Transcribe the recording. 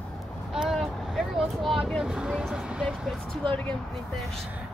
Every once in a while I get them some rooms and some fish, but it's too low to get them any fish.